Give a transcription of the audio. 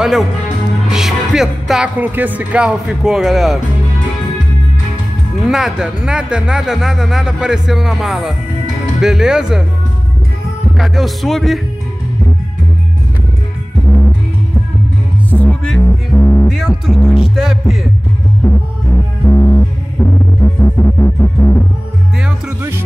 Olha o espetáculo que esse carro ficou, galera. Nada, nada, nada, nada, nada aparecendo na mala. Beleza? Cadê o sub? Sub dentro do step. Dentro do